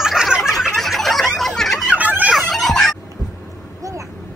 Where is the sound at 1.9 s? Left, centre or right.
Right.